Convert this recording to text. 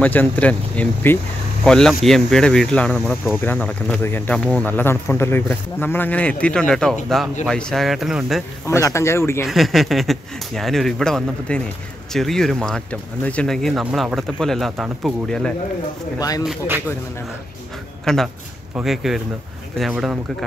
Ramachandran MP Kollam. ഈ MP-യുടെ വീട്ടിലാണ് നമ്മുടെ പ്രോഗ്രാം നടക്കുന്നത്. എന്റെ അമ്മോ, നല്ല തണുപ്പുണ്ടല്ലോ ഇവിടെ. നമ്മളങ്ങനെ എത്തിയിട്ടുണ്ട് കേട്ടോ. ഇതാ വൈശാഖേട്ടനുണ്ട്. നമ്മൾ കട്ടൻ ചായ കുടിക്കാൻ. ഞാനൊരു ഇവിടെ വന്നപ്പോഴത്തേനെ ചെറിയൊരു മാറ്റം എന്ന് വെച്ചിട്ടുണ്ടെങ്കിൽ നമ്മൾ അവിടത്തെ പോലെയല്ല, തണുപ്പ് കൂടിയല്ലേ. പുകയൊക്കെ വരുന്നുണ്ടാണ്. കണ്ട പുകയൊക്കെ വരുന്നു. അപ്പം ഞാൻ ഇവിടെ നമുക്ക്.